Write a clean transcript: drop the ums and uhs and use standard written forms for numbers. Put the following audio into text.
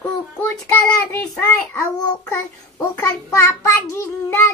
कुछ करत रहिस हे, अउ ओखर पापा जिंदा।